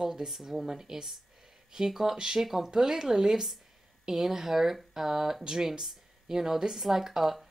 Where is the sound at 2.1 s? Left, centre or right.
Right.